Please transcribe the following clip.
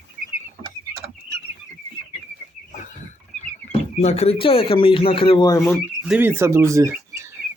Накриття, яке ми їх накриваємо. Дивіться, друзі.